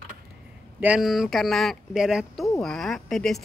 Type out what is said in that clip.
Dan karena daerah tua,